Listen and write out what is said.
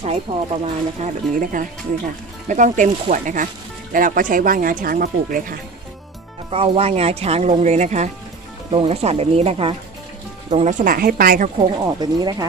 ใช้พอประมาณนะคะ แบบนี้นะคะนี่ค่ะ ไม่ต้องเต็มขวดนะคะ แล้วเราก็ใช้ว่านงาช้างมาปลูกเลยค่ะ แล้วก็เอาว่านงาช้างลงเลยนะคะ ลงลักษณะแบบนี้นะคะ ลงลักษณะให้ปลายเขาโค้งออกแบบนี้นะคะ